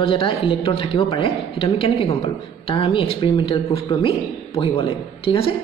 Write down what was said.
যে এটা ইলেক্ট্ৰন থাকিব পাৰে, সেইটো আমি কেনেকৈ গম পালোঁ, তাৰ আমি এক্সপেৰিমেণ্টেল প্ৰুফটো আমি পঢ়িব লাগিব, ঠিক আছে।